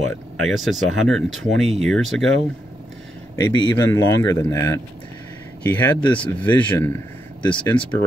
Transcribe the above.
What, I guess it's 120 years ago, maybe even longer than that. He had this vision, this inspiration.